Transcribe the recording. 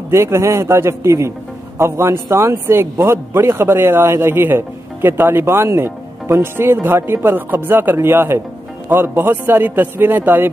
देख रहे हैं ताज टीवी। अफगानिस्तान से एक बहुत बड़ी खबर आ रही है कि तालिबान ने पंजशीर घाटी पर कब्जा कर लिया है और बहुत सारी तस्वीरें।